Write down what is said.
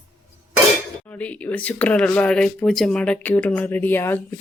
ನೋಡಿ, ಇವತ್ತು ಶುಕ್ರವಾರ ಅಲ್ವಾ, ಹಾಗಾಗಿ ಪೂಜೆ ಮಾಡೋಕ್ಕೆ ಇವರು ರೆಡಿ.